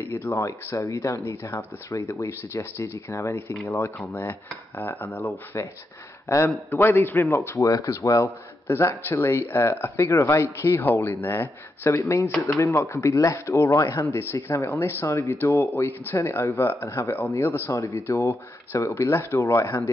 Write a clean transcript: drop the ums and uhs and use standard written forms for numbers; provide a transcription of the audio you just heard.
You'd like, so you don't need to have the three that we've suggested. You can have anything you like on there, and they'll all fit. The way these Rimloks work as well, there's actually a figure of 8 keyhole in there, so it means that the Rimlok can be left or right-handed, so you can have it on this side of your door, or you can turn it over and have it on the other side of your door, so it will be left or right-handed.